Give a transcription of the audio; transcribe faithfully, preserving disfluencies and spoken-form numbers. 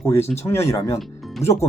계신 청년이라면 무조건.